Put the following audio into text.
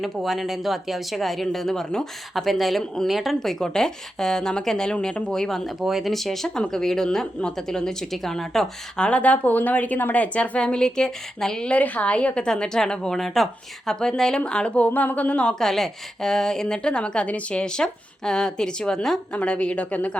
പോകാനുണ്ട്, എന്തോ അത്യാവശ്യ കാര്യമുണ്ടെന്ന് പറഞ്ഞു. അപ്പോൾ എന്തായാലും ഉണ്ണിയേട്ടൻ പോയിക്കോട്ടെ. നമുക്ക് എന്തായാലും ഉണ്ണിയേട്ടൻ പോയതിന് ശേഷം നമുക്ക് വീടൊന്ന് മൊത്തത്തിലൊന്ന് ചുറ്റി കാണാം കേട്ടോ. ആളതാ പോകുന്ന വഴിക്ക് നമ്മുടെ HR ഫാമിലിക്ക് നല്ലൊരു ഹായ് ഒക്കെ തന്നിട്ടാണ് പോണത് കേട്ടോ. അപ്പോൾ എന്തായാലും ആൾ പോകുമ്പോൾ നമുക്കൊന്ന് നോക്കാം അല്ലേ. എന്നിട്ട് നമുക്കതിന് ശേഷം തിരിച്ചു വന്ന് നമ്മുടെ വീടൊക്കെ ഒന്ന്.